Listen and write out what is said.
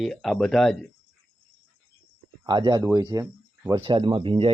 આ બધા જ આઝાદ હોય છે. વરસાદમાં ભીંજાય.